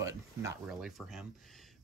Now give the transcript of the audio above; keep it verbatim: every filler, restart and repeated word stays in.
But not really for him.